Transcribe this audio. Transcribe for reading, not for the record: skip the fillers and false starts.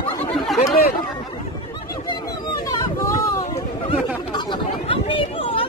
Bebe! Muna ako! Ang people!